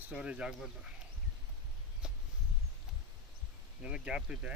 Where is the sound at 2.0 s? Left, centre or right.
Centre.